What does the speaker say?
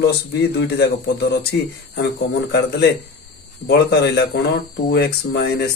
Plus ବି ଦୁଇଟି ଯାକ ପଦର ଅଛି, ଆମେ କମନ କାଢିଦେଲେ ବଳକା ରହିଲା କଣ? 2x minus.